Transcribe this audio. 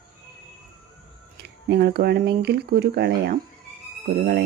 നിങ്ങൾക്ക് വേണമെങ്കിൽ കുരു കളയാം. കുരു.